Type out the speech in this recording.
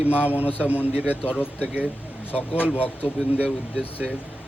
মা মনসা মন্দিরের তরফ থেকে সকল ভক্তবৃন্দের উদ্দেশ্যে।